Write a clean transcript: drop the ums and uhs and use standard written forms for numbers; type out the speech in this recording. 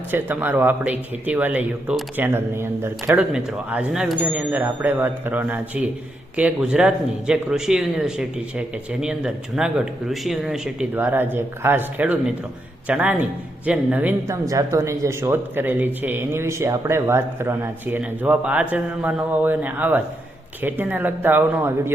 છે તમારો આપણી ખેતીવાલે યુટ્યુબ ચેનલની અંદર. ખેડૂત મિત્રો, આજના વિડીયોની અંદર આપણે વાત કરવાના છીએ કે ગુજરાતની જે કૃષિ યુનિવર્સિટી છે કે જેની અંદર જુનાગઢ કૃષિ યુનિવર્સિટી દ્વારા જે ખાસ ખેડૂત મિત્રો ચણાની જે નવીનતમ જાતોની જે શોધ કરેલી છે એની વિશે આપણે વાત કરવાના છીએ. અને જો આપ આ ચેનલમાં નવા હોય અને આવા જ ખેતીને લગતા અવનવા વિડીયો.